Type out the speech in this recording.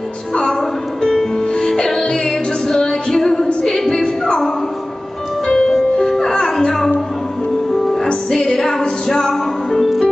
Torn and live just like you did before. I know I said that I was strong.